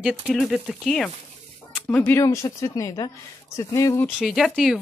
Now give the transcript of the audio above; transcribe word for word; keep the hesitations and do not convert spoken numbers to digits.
Детки любят такие. Мы берем еще цветные, да? Цветные лучше едят и.